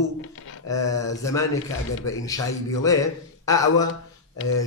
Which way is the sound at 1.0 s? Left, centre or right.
Centre.